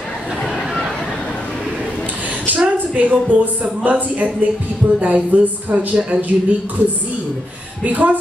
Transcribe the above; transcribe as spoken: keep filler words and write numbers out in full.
Trinidad and Tobago boasts of multi-ethnic people, diverse culture, and unique cuisine. Because